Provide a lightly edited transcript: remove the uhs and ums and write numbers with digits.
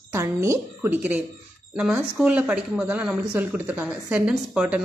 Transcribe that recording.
தண்ணீர் குடிக்கிறேன். நம்ம ஸ்கூலில் படிக்கும் போதெல்லாம் நம்மளுக்கு சொல்லி கொடுத்துருக்காங்க சென்டென்ஸ் பேட்டர்ன்.